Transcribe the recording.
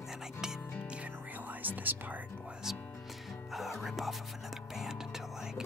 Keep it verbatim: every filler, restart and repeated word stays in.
And I didn't even realize this part was a ripoff of another band until like.